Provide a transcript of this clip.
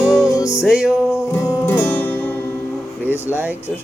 Sa'yo. Please like, subscribe.